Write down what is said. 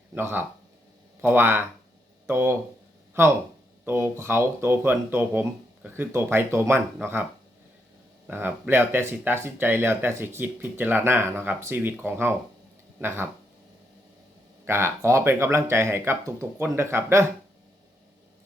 เนาะครับ เพราะว่าโตเฮาโตเขาโตเพิ่นโตผมก็คือโตไผโตมันเนาะครับ นะครับ แล้วแต่สิตัดสินใจแล้วแต่สิคิดพิจารณาเนาะครับชีวิตของเฮา นะครับ ก็ขอเป็นกำลังใจให้กับทุกๆคนนะครับเด้อ